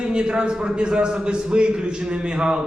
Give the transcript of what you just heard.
Транспортні засоби з виключеними мигалками.